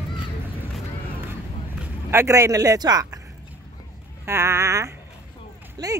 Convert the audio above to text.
A gray na le chua. Ha. Lei.